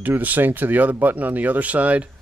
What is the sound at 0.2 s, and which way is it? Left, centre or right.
Speech, right.